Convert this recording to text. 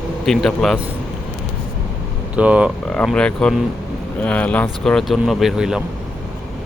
3টা প্লাস। তো আমরা এখন লাঞ্চ করার জন্য বের হইলাম।